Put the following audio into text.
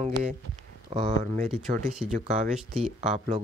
होंगे और मेरी छोटी सी जो काविश थी आप लोग।